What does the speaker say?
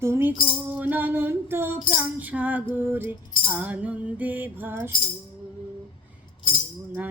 তুমি কোন অনন্ত প্রাণ সাগরে আনন্দে ভাসো, কোন।